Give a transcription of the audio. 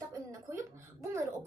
Kitap önüne koyup bunları.